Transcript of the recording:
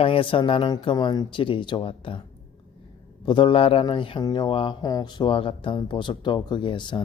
땅에서 나는 금은 질이 좋았다. 부돌라라는 향료와 홍옥수와 같은 보석도 거기에서